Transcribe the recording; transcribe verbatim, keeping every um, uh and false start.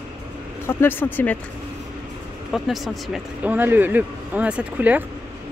trente-neuf centimètres. trente-neuf centimètres. Et on a, le, le, on a cette couleur.